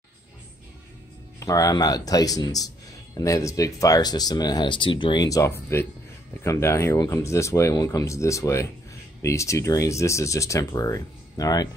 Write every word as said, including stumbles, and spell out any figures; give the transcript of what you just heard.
All right, I'm out at Tyson's, and they have this big fire system, and it has two drains off of it that come down here. One comes this way, and one comes this way. These two drains, this is just temporary. All right.